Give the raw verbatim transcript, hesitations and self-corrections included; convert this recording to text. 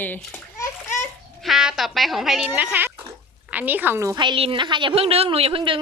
ค่ะต่อไปของไพลินนะคะ อันนี้ของหนูไพลินนะคะ อย่าเพิ่งดึงหนูอย่าเพิ่งดึง